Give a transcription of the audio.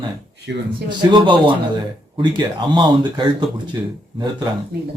சிவபகவான் அதை குடிக்க அம்மா வந்து கழுத்தை பிடிச்சி நிறுத்துறாங்க.